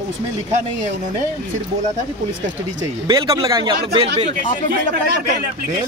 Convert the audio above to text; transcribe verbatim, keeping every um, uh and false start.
उसमें लिखा नहीं है, उन्होंने सिर्फ बोला था कि पुलिस कस्टडी चाहिए। बेल कब लगाएंगे आप लोग? Bell bell आप लोग बेल अप्लाई कब करेंगे? बेल।